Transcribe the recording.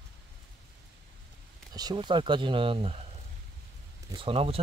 10월달까지는 소나무.